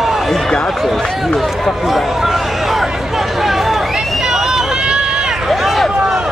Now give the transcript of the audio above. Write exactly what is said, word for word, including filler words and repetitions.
He's got this. He is fucking got this.